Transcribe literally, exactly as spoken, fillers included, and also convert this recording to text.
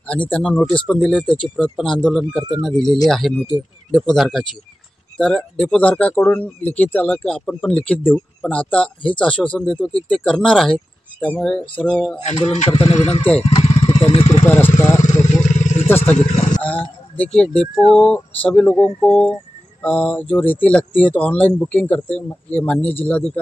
आणि त्यांना नोटीस पण दिली, त्याची प्रत पण आंदोलनकर्त्यांना दिलेली आहे नोटीस डेपोधारकाची. तर डेपोधारकाकडून लिखित आलं की आपण पण लिखित देऊ, पण आता हेच आश्वासन देतो की ते करणार आहेत. त्यामुळे सर्व आंदोलनकर्त्यांना विनंती आहे की त्यांनी कृपया रस्ता रोको इथं स्थगित करा. देखिए, डेपो सभी लोगों को जो रेती लगती है तो ऑनलाइन बुकिंग करते हैं. ये माननीय जिलाधिकारी.